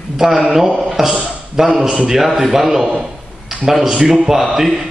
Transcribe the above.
Vanno studiati, vanno sviluppati.